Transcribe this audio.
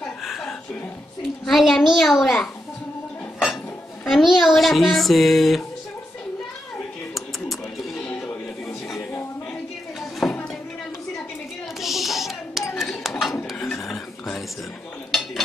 A la mía ahora. A mí ahora, pa. Gise. Ahora eso.